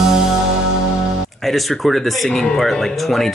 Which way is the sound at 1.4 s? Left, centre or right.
Centre.